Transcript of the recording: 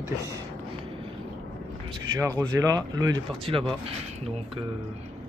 Parce que j'ai arrosé là, l'eau il est parti là-bas. Donc.